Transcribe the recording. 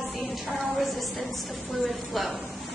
The internal resistance to fluid flow.